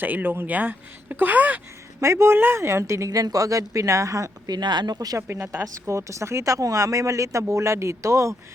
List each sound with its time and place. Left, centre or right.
0.0 s speech: right
2.0 s speech: right
4.4 s speech: right
5.3 s a woman's voice: right